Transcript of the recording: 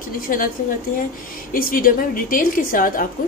निशानात लगाते हैं। इस वीडियो में डिटेल के साथ आपको।